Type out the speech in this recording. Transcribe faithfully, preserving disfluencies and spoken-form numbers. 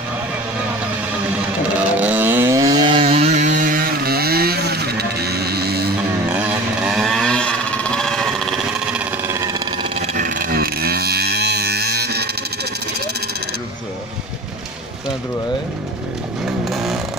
Dobře. Ten druhý.